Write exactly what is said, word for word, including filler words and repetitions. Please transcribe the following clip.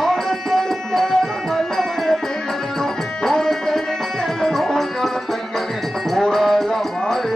நல்ல மழை பெய்ய வேணும், ஊரு செழிக்க வேணும், ஞான தங்கமே ஊராள வாழ்.